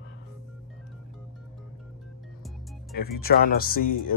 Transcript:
If you're trying to see,